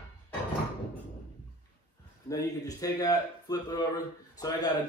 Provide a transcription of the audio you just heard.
And then you can just take that, flip it over. So I got a